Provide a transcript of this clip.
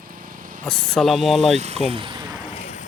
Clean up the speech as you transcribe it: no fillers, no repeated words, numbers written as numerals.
আসসালামু আলাইকুম।